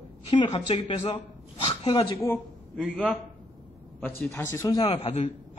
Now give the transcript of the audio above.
힘을 갑자기 빼서 확 해가지고 여기가 마치 다시 손상을 받을.